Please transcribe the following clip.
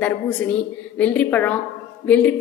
தர்பூசணி, வெள்ளரிப்பழம், வெள்ளரி.